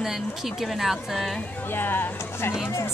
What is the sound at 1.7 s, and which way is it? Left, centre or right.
Speech, left.